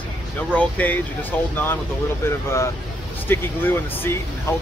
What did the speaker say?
No roll cage, you're just holding on with a little bit of sticky glue in the seat and